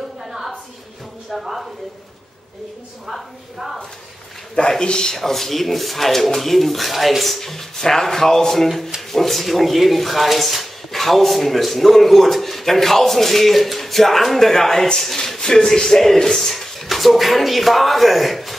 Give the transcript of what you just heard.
Irgendeiner Absicht, die ich noch nicht errate, denn ich bin zum Raten nicht begabt. Da ich auf jeden Fall um jeden Preis verkaufen und Sie um jeden Preis kaufen müssen. Nun gut, dann kaufen Sie für andere als für sich selbst. So kann die Ware,